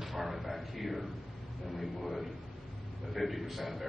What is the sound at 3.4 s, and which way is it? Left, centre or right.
Speech, centre.